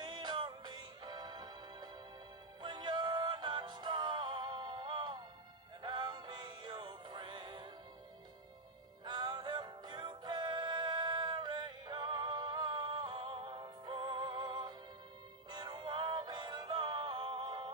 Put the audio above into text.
Lean on me when you're not strong, and I'll be your friend. I'll help you carry on, for it won't be long.